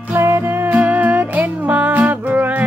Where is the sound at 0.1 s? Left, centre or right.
Right.